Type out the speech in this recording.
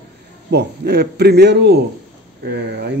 Bom, primeiro, a